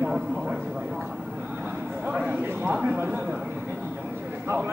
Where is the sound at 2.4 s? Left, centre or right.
Right.